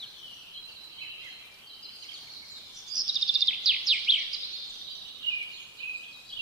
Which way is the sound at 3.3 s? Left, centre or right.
Centre.